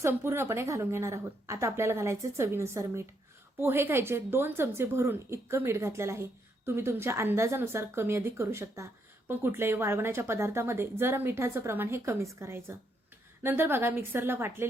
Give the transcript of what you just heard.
संपूर्णपणे घालून घेणार आहोत. आता आपल्याला घालायचे चवीनुसार मीठ. पोहे खायचे 2 चमचे भरून इतकं मीठ घातलेलं आहे. तुम्ही तुमच्या अंदाजानुसार कमी अधिक करू शकता, पण कुठल्याही वाळवण्याच्या पदार्थामध्ये जरा मिठाचं प्रमाण हे कमीच करायचं. नंतर बघा, मिक्सरला वाटलेली.